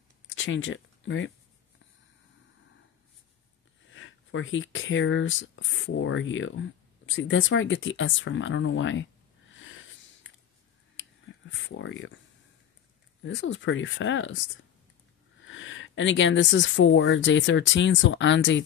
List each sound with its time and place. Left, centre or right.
0.3 s speech: left
3.9 s speech: left
9.5 s wheeze: left
11.0 s a sound: left
13.2 s speech: left
15.4 s speech: left